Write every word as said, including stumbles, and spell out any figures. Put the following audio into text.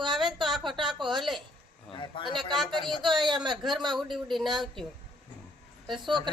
આવે ને તો આખો ટાંકો હલે અને કાંકરિયું તો અહીંયા અમારા ઘરમાં ઉડી ઉડીને આવતું તો છોકરા.